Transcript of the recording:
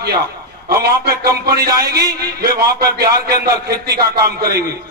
किया। और वहां पे कंपनी जाएगी, वे वहां पे बिहार के अंदर खेती का काम करेंगे।